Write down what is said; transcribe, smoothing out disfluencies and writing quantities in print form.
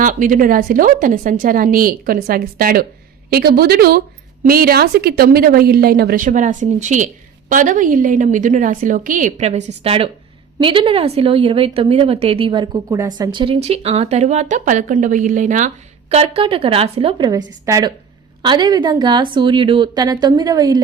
మిథున రాశిలో తన సంచారాన్ని కొనసాగిస్తాడు. ఇక బుధుడు మీ రాశికి 9వ ఇల్లైన వృషభ రాశి నుంచి 10వ ఇల్లైన మిథున రాశిలోకి ప్రవేశిస్తాడు. మిథున రాశిలో 29వ తేదీ వరకు కూడా సంచరించి ఆ తరువాత 11వ ఇల్లైన కర్కాటక రాశిలో ప్రవేశిస్తాడు. అదేవిధంగా సూర్యుడు తన 9వ ఇల్లు.